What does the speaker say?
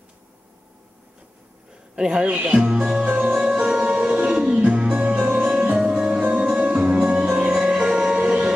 Anyhow, here we go.